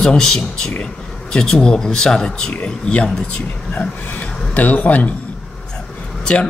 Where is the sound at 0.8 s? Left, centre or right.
Centre; by 5.1 s left.